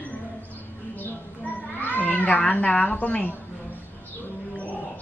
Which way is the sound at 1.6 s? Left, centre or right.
Left.